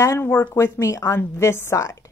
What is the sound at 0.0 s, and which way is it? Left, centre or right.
A woman's voice, left.